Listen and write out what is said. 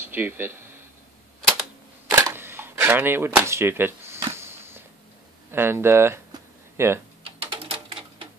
Stupid. Apparently it would be stupid. And yeah.